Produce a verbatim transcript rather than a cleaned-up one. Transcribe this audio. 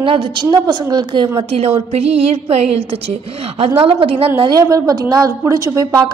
அது சின்ன பசங்களுக்கு மத்தியில் ஒரு பெரிய ஈர்ப்பை இழுத்துச்சு. அதனால பார்த்திங்கன்னா நிறைய பேர் பார்த்திங்கன்னா அது பிடிச்சி போய் பார்க்க.